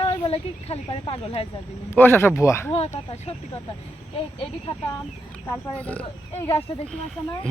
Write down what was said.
বলে কি খালি পারে পাগল হয়ে যাবি। ও সব সব ভুয়া। ভুয়া কথা, সত্যি কথা। এটি খাতাম, তারপরে দেখো এই গাছটা দেখতে পাচ্ছ না?